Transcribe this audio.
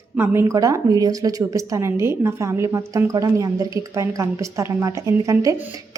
మమ్మీని కూడా వీడియోస్లో చూపిస్తానండి. నా ఫ్యామిలీ మొత్తం కూడా మీ అందరికీ పైన కనిపిస్తారనమాట. ఎందుకంటే.